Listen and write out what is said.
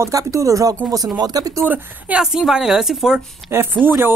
Captura, eu jogo com você no modo captura. E assim vai, né, galera? Se for Fúria.